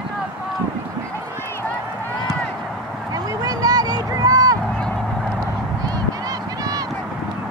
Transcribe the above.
And we win that, Adria!